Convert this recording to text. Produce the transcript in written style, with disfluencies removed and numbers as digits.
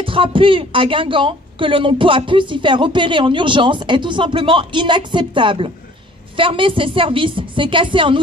Plus à Guingamp que l'on ne pourra plus s'y faire opérer en urgence est tout simplement inacceptable. Fermer ces services, c'est casser un